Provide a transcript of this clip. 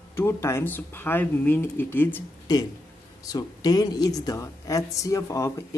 2 times 5 mean it is 10. So 10 is the HCF of